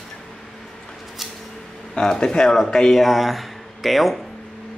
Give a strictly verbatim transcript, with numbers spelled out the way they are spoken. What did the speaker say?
À, tiếp theo là cây à, kéo.